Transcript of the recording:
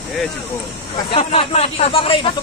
Eh, cukup. Jangan adu lagi abang lai, masuk.